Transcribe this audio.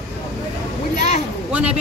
والأهل. وأنا.